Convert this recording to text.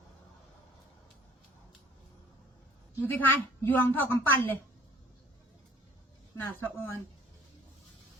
ดูสิคะยวงเท่ากำปั้นเลย น่าสะออน